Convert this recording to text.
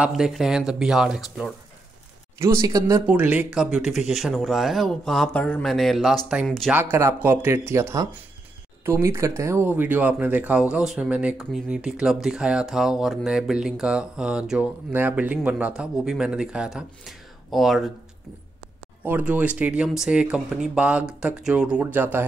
आप देख रहे हैं the Bihar explorer. जो सिकंदरपुर लेक का ब्यूटिफिकेशन हो रहा है वहाँ पर मैंने लास्ट टाइम जाकर आपको अपडेट दिया था, तो उम्मीद करते हैं वो वीडियो आपने देखा होगा। उसमें मैंने कम्युनिटी क्लब दिखाया था और नए बिल्डिंग का जो नया बिल्डिंग बन रहा था वो भी मैंने दिखाया था। और जो स्टेडियम से कंपनी बाग तक जो रोड जाता है।